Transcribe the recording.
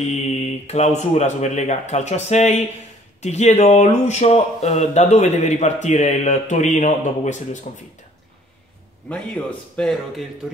Di clausura Superlega Calcio a 6. Ti chiedo, Lucio, da dove deve ripartire il Torino dopo queste due sconfitte? Ma io spero che il Torino